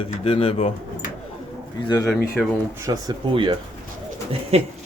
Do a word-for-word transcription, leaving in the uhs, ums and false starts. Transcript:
Widyny, bo widzę, że mi się przesypuje.